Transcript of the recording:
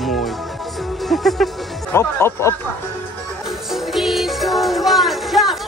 Мой. Оп, оп, оп. 3, 2, 1, jump!